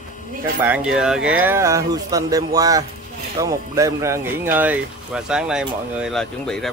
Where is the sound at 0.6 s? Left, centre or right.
Centre.